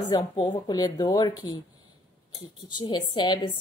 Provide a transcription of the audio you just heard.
É um povo acolhedor que te recebe.